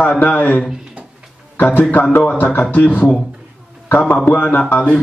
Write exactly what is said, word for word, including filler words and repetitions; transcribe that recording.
Naye katika ndoa takatifu kama Bwana alivyo.